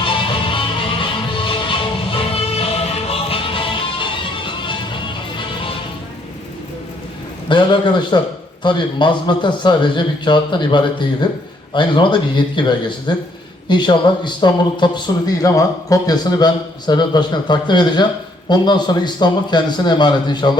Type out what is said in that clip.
Değerli arkadaşlar, tabii mazbata sadece bir kağıttan ibaret değildir. Aynı zamanda bir yetki belgesidir. İnşallah İstanbul'un tapusunu değil ama kopyasını ben Servet Başkan'a takdim edeceğim. Ondan sonra İstanbul kendisine emanet inşallah.